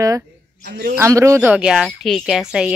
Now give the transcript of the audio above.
अमरूद हो गया, ठीक है, सही।